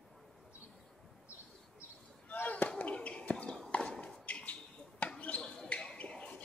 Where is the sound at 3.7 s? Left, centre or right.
Left.